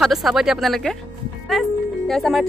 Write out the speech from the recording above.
চাব এতিয়া আপোনালোকে। আমাৰ।